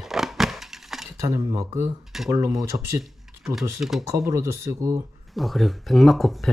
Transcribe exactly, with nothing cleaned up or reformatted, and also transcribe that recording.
티타늄 머그, 이걸로 뭐 접시로도 쓰고 컵으로도 쓰고. 아, 그리고 백마코펜.